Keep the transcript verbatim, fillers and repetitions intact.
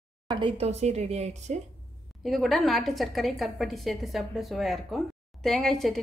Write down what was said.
அடை தோசை ரெடி ஆயிடுச்சு. இது கூட நாட்டு சர்க்கரை கருப்பட்டி சேர்த்து சாப்பிட சுவையாக இருக்கும். தேங்காய் சட்னி.